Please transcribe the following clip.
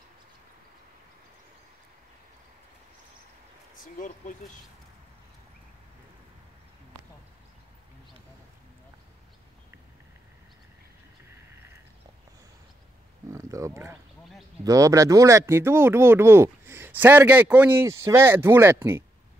Тісін көріп қойсайшы. No, dobra. Dobra, dwuletni, dwu. Sergej koni sve dwuletni.